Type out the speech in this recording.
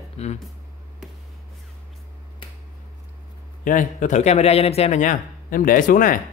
Ừ. Đây, tôi thử camera cho anh em xem này nha. Em để xuống này.